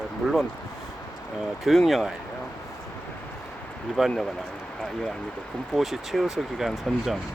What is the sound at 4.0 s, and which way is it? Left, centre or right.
Speech, centre.